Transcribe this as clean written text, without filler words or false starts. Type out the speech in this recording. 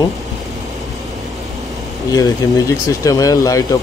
ये देखिए music system है, लाइट।